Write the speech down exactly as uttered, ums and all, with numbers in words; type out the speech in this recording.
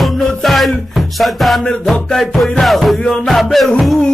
চাইল, শয়তানের ধোকায় পইরা হইও না বেহু।